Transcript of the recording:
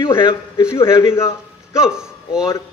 You having a cough or